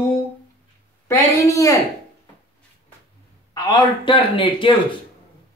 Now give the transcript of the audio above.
Perennial alternatives.